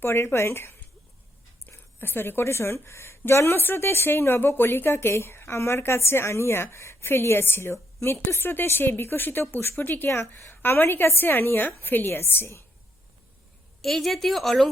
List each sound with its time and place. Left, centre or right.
0.0 s a woman's voice: left
10.1 s a woman's voice: left
13.8 s a woman's voice: centre